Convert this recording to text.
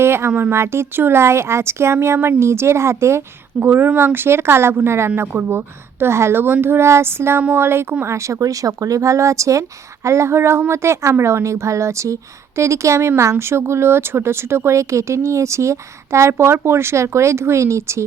আমার মাটির চুলায় আজকে আমি আমার নিজের হাতে গরুর মাংসের কালাভুনা রান্না করব। তো হ্যালো বন্ধুরা, আসসালামু আলাইকুম। আশা করি সকলে ভালো আছেন। আল্লাহর রহমতে আমরা অনেক ভালো আছি। তো এদিকে আমি মাংসগুলো ছোট ছোট করে কেটে নিয়েছি, তারপর পরিষ্কার করে ধুয়ে নিচ্ছি।